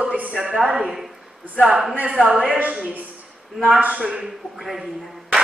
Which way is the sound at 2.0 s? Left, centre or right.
Right.